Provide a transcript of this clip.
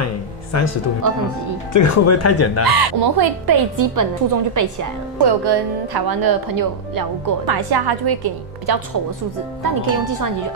30度。 1/2。这个会不会太简单？我们会背基本的，初中就背起来了。我有跟台湾的朋友聊过，马来西亚他就会给你比较丑的数字，但你可以用计算机去。